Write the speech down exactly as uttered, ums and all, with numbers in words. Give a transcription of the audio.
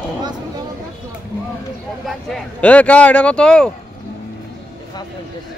এ কা এটা কত?